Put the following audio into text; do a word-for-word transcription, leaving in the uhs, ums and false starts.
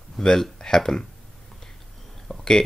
will happen. Okay.